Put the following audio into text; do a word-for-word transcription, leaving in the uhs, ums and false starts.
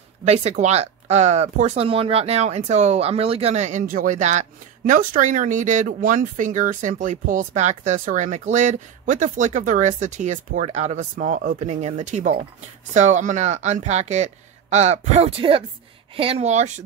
basic white uh, porcelain one right now. And so I'm really gonna enjoy that. No strainer needed. One finger simply pulls back the ceramic lid. With the flick of the wrist, the tea is poured out of a small opening in the tea bowl. So I'm gonna unpack it. Uh, pro tips, hand wash.